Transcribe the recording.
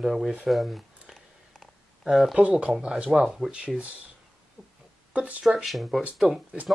With puzzle combat as well, which is good distraction, but it's not.